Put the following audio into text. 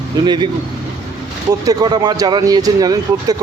জন্য এদিক প্রত্যেক কটা মাছ যারা নিয়েছেন জানেন, প্রত্যেক।